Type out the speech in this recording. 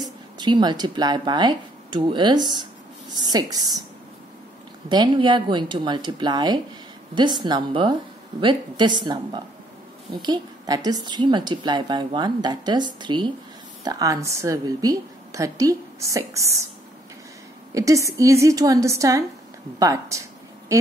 3 multiplied by 2 is 6. Then we are going to multiply this number with this number. Okay, that is 3 multiplied by 1, that is 3. The answer will be 36. It is easy to understand, but